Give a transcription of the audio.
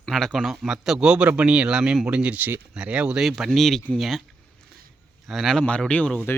நடக்கணும். மற்ற கோபுர பணி எல்லாமே முடிஞ்சிருச்சு. நிறையா உதவி பண்ணியிருக்கீங்க. அதனால் மறுபடியும் ஒரு உதவி.